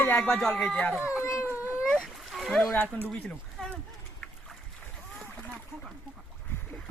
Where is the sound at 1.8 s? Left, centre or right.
Centre.